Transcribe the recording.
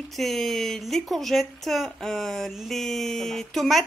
Les courgettes, les tomates.